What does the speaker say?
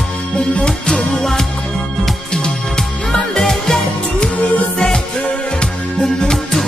Umuntu wakho, mbambele duze umuntu.